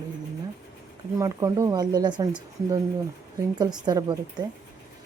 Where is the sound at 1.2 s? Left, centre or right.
Centre.